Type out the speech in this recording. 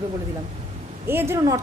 বলে দিলাম। এর জন্য।